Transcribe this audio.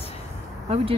I would do.